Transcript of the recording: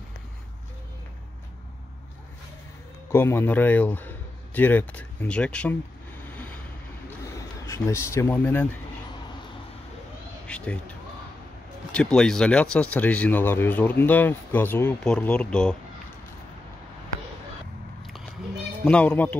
Common Rail Direct Injection, ушундай система менен иштейт. Теплоизоляция, резиналар өз ордунда, газовый упорлордо. Мына, урматтуу.